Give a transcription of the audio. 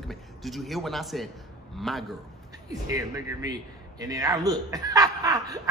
Did you hear when I said my girl? He said, look at me. And then I looked.